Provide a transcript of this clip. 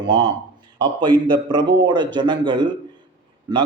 அப்ப இந்த பிரபுவோட ஜனங்கள்.